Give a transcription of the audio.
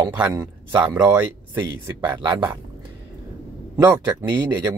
2,348 ล้านบาท นอกจากนี้เนี่ยยัง